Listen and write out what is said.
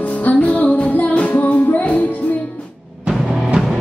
I know that love won't break me.